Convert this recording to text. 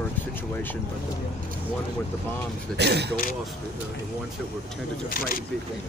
Situation, but the one with the bombs that didn't go off, the ones that were tended to frighten people.